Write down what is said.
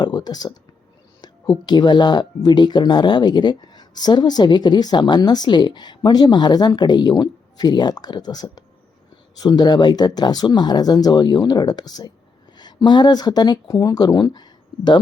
पळवत असत. हुक्केवाला, विडे करणारा वगैरे सर्व सेवेकरी सामान नसले म्हणजे महाराजांकडे येऊन फिर्याद करत असत. सुंदराबाई तर त्रासून महाराजांजवळ येऊन रडत असे. महाराज हाताने खूण करून दम.